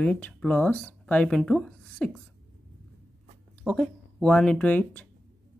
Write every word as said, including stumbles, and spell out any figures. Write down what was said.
Eight plus five into six. Okay, one into eight.